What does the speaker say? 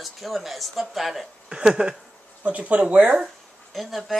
It's killing me. I slept on it. But you put it where? In the bag.